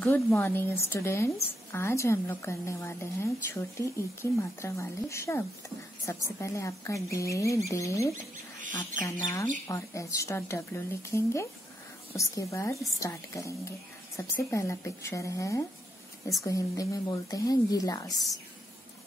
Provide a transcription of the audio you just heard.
Good morning students, आज हम लोग करने वाले हैं छोटी ई की मात्रा वाले शब्द। सबसे पहले आपका डे, डेट, आपका नाम और H.W लिखेंगे। उसके बाद स्टार्ट करेंगे। सबसे पहला पिक्चर है, इसको हिंदी में बोलते हैं गिलास।